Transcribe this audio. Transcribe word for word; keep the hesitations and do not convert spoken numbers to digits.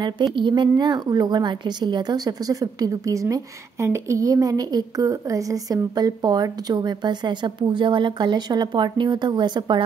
पे। ये मैंने ना लोकल मार्केट से लिया था सिर्फ और सिर्फ फिफ्टी रुपीज़ में। एंड ये मैंने एक ऐसे सिंपल पॉट, जो मेरे पास ऐसा पूजा वाला कलश वाला पॉट नहीं होता, वो ऐसा पड़ा।